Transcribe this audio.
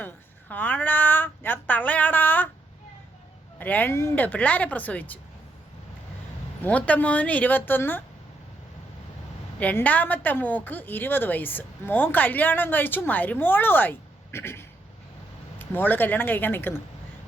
ആണടാ, ഞാൻ തള്ളയാടാ. രണ്ട് പിള്ളേരെ പ്രസവിച്ചു. മൂത്ത മോന് 21, രണ്ടാമത്തെ മോക്ക് 20 വയസ്സ്. മോൻ കല്യാണം കഴിച്ചു, മരുമോളുമായി. മോള് കല്യാണം കഴിക്കാൻ നിൽക്കുന്നു.